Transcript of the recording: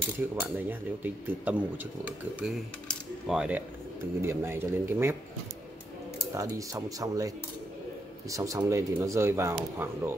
Kích thước của bạn đây nhé, nếu tính từ tâm của chiếc cái vòi đấy, từ cái điểm này cho đến cái mép, ta đi song song lên, đi song song lên thì nó rơi vào khoảng độ.